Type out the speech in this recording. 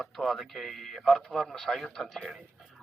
ಮತ್ತು ಅದಕ್ಕೆ ಈ ಅರ್ಥವರ್ಮ್ ಸಾಯುತ್ತಂತ ಹೇಳಿ.